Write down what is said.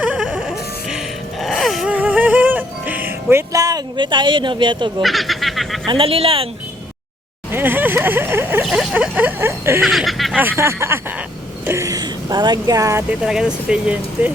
Wait lang, wait tayo, no, Biato go. Sandali lang. Parang gati talaga sa Teniente.